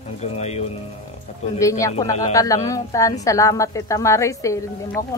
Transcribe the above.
Hanggang ngayon, patuloy kang Hindi niya ako lumalaban. nakakalimutan. Salamat, Tita Maricel. Hindi mo ako